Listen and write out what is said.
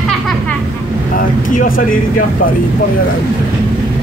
Aquí va a salir Gasparín por delante.